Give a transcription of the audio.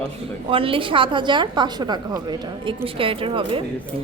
Only 7500 টাকা হবে। এটা 21 ক্যারেটের হবে।